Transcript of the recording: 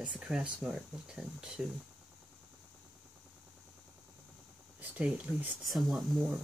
As the CraftSmart will tend to stay at least somewhat more